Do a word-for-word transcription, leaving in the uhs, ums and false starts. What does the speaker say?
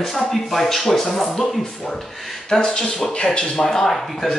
It's not by choice. I'm not looking for it. That's just what catches my eye because